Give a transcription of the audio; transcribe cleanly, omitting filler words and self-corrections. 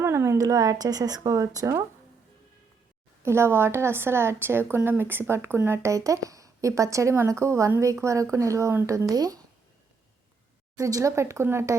మనం ఇందులో యాడ్ చేసేసుకోవచ్చు. ఇలా వాటర్ అస్సలు యాడ్ చేయకుండా మిక్సీ పట్టుకున్నట్టయితే ఈ పచ్చడి మనకు 1 వీక్ వరకు నిల్వ ఉంటుంది. ఫ్రిడ్జ్లో పెట్టుకున్నట్టయితే.